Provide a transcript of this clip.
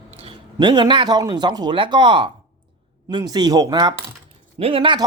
เนื้อเงินหน้าทอง120และก็146นะครับ เนื้อเงินหน้าทอง